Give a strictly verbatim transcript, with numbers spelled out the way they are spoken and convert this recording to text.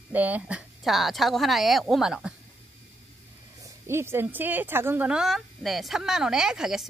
네. 자, 자구 하나에 오만 원. 이십 센티미터 작은 거는 네, 삼만 원에 가겠습니다.